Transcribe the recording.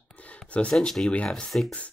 So essentially we have 6